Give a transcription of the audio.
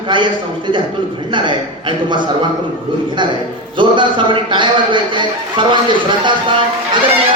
काय या संस्थेच्या हातून घडणार आहे आणि तुम्हा सर्वांकडून घडवून घेणार आहे. जोरदार सर्वांनी टाळ्या वाजवायच्या आहे. सर्वांचे श्रद्धास्थान आदरणीय.